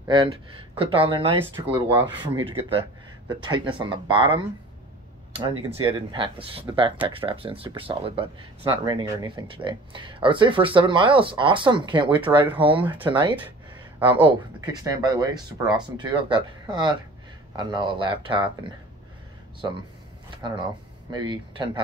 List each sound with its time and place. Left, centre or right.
0.7 s speech: right
12.8 s speech: centre
21.1 s speech: centre